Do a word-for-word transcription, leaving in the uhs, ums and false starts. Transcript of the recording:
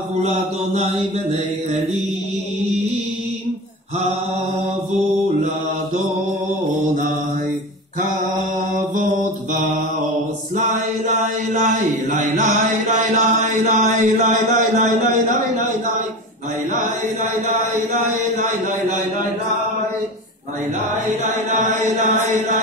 הבו לאדוני בני אלים, הבו לאדוני כבוד ועוז. לי לי לי לי לי לי לי לי לי לי לי לי לי לי לי לי לי לי לי לי לי לי לי לי לי לי.